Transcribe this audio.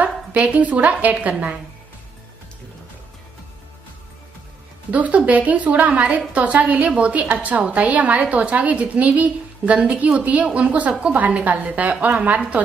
Baking soda add करना है। दोस्तों, बेकिंग सोडा हमारे त्वचा के लिए बहुत ही अच्छा होता है। ये हमारे त्वचा की जितनी भी गंदगी होती है उनको सबको बाहर निकाल देता है और हमारी त्वचा।